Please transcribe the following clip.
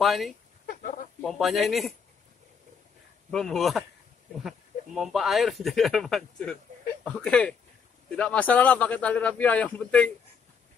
Ini pompanya ini membuat memompa air menjadi air mancur. Oke, tidak masalah lah pakai tali rapia, yang penting.